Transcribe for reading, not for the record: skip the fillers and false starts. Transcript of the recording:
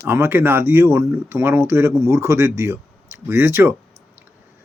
আমাকে না দিয়ে অন্য তোমার মতো এরকম মূর্খদের দিও, বুঝেছো?